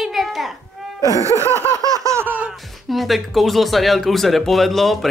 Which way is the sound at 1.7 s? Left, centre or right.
Right.